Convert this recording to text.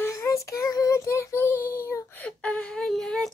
It's going to feel. I'm not.